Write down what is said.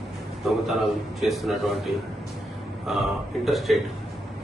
దొంగతనాలు చేస్తున్నటువంటి inter state.